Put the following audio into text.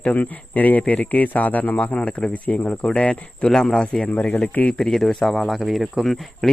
நிறைய பேருக்கு சாதாரணமாக நடக்கிற விஷயங்கள் கூட துலாம் ராசி அன்பர்களுக்கு பெரியதொரு சவாலாகவே இருக்கும்.